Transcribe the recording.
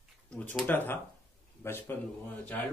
वो छोटा था, बचपन, चाइल्ड।